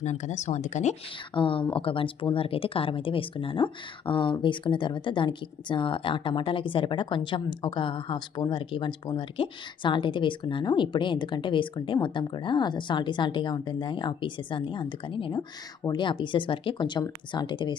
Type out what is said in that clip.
కదా, సో అందుకని ఒక 1 స్పూన్ వరకు అయితే కారం అయితే వేసుకున్నాను. వేసుకున్న తర్వాత దానికి ఆ టమాటాలకి సరిపడా కొంచెం ఒక హాఫ్ స్పూన్ వరకు, 1 స్పూన్ వరకు సాల్ట్ అయితే వేసుకున్నాను ఇప్పుడే. ఎందుకంటే వేసుకుంటే మొత్తం కూడా సాల్టీగా ఉంటుంది ఆ పీసెస్ అన్నీ. అందుకని నేను ఓన్లీ ఆ పీసెస్ వరకే కొంచెం సాల్ట్ అయితే.